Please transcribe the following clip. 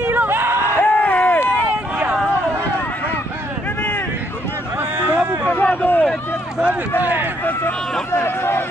Znowu.